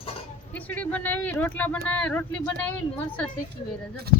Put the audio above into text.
ખીચડી બનાવી, રોટલા બનાવ્યા, રોટલી બનાવી ને મરચાં શેકી વેરા જો.